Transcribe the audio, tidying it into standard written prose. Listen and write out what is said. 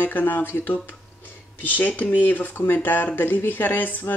Канал в YouTube. Пишете ми в коментар дали ви харесва.